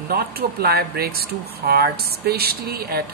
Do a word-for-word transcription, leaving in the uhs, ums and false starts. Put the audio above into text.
Not to apply brakes too hard, especially at